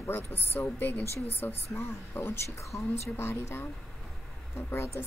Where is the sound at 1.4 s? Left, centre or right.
Left.